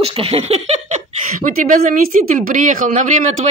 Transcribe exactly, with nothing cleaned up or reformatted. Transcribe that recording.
У тебя заместитель приехал на время твоей.